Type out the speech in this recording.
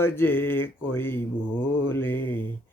જે કોઈ બોલે.